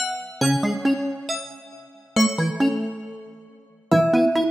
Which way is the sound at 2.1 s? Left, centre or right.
Centre.